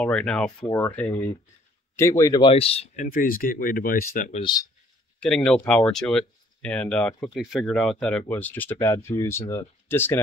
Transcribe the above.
Right now for a gateway device, Enphase gateway device that was getting no power to it, and quickly figured out that it was just a bad fuse in the disconnect.